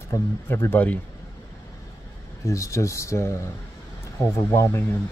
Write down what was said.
From everybody is just overwhelming.